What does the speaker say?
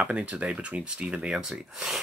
Happening today between Steve and Nancy.